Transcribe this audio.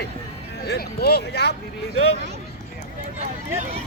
เฮ้ยโบขยับดึง